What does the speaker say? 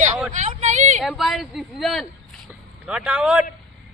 Out નહીં. Umpire decision. Not out.